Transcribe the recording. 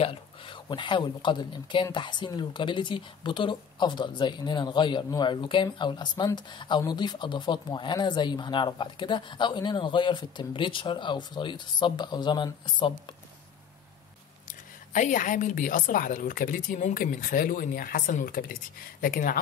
له، ونحاول بقدر الإمكان تحسين ال workability بطرق أفضل، زي اننا نغير نوع الركام أو الاسمنت، أو نضيف إضافات معينة زي ما هنعرف بعد كده، أو اننا نغير في ال temperature أو في طريقه الصب أو زمن الصب. اي عامل بيأثر على ال workability ممكن من خلاله اني أحسن ال workability، لكن.